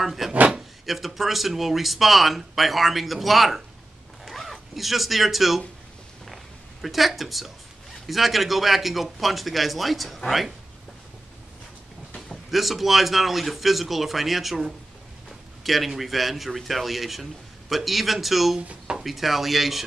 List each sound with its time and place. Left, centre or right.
0.0 s drawer open or close: centre
0.8 s a man's voice: centre
6.2 s a sound: centre
8.1 s a man's voice: centre
12.4 s a man's voice: centre
18.6 s speech: right
19.0 s a man's voice: centre